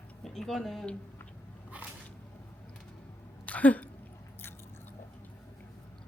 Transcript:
이거는.